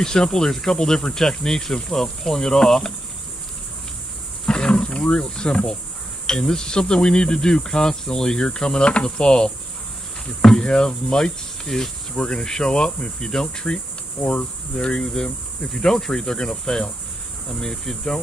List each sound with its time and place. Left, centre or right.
0.0 s insect: centre
4.5 s roaring cats: centre
4.8 s speech: left
6.3 s cricket: centre
8.4 s cricket: left
11.1 s speech: centre
12.4 s insect: centre
14.2 s cricket: left
15.6 s insect: centre
16.2 s cricket: left